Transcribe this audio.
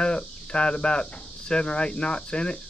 Up, tied about 7 or 8 knots in it.